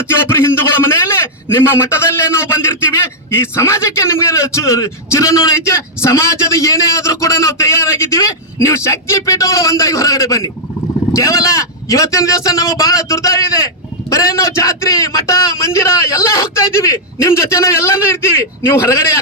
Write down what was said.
ಪ್ರತಿಯೊಬ್ಬರು ಹಿಂದೂಗಳ ಮನೆಯಲ್ಲಿ ನಿಮ್ಮ ಮಠದಲ್ಲೇ ನಾವು ಬಂದಿರ್ತೀವಿ. ಈ ಸಮಾಜಕ್ಕೆ ನಿಮ್ಗೆ ಚಿರನುಡಿ ಐತೆ. ಸಮಾಜದ ಏನೇ ಆದ್ರೂ ಕೂಡ ನಾವು ತಯಾರಾಗಿದ್ದೀವಿ. ನೀವು ಶಕ್ತಿ ಪೀಠಗಳು ಒಂದಾಗಿ ಹೊರಗಡೆ ಬನ್ನಿ. ಕೇವಲ ಇವತ್ತಿನ ದಿವಸ ನಾವು ಬಹಳ ದುರ್ದೈವ ಇದೆ. ಬರೇ ನಾವು ಜಾತ್ರೆ, ಮಠ, ಮಂದಿರ ಎಲ್ಲ ಹೋಗ್ತಾ ಇದ್ದೀವಿ. ನಿಮ್ ಜೊತೆ ನಾವು ಎಲ್ಲಾನು ಇರ್ತೀವಿ. ನೀವು ಹೊರಗಡೆ.